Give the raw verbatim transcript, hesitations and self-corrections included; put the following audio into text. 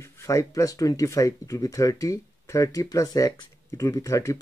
five plus twenty-five, it will be thirty. thirty plus x, it will be thirty.